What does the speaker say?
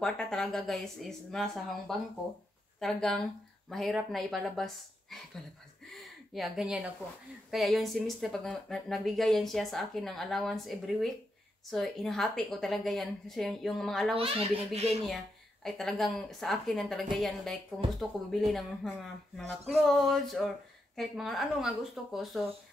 Kwarta talaga, guys, is nasa hang bangko. Talagang mahirap na ipalabas. Ipalabas. Yeah, ganyan ako. Kaya yun si Mr. Pag nagbigay yan siya sa akin ng allowance every week, so inahati ko talaga yan. Kasi yung mga allowance na binibigay niya ay talagang sa akin na talaga yan. Like kung gusto ko bibili ng mga clothes or kahit mga ano nga gusto ko. So,